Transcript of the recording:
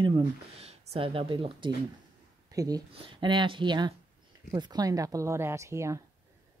Minimum, so they'll be locked in. Pity. And out here, we've cleaned up a lot out here.